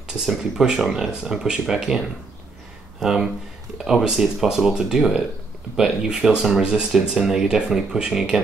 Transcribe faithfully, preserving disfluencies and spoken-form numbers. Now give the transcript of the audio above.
To simply push on this and push it back in. Um, obviously it's possible to do it, but you feel some resistance in there. You're definitely pushing against.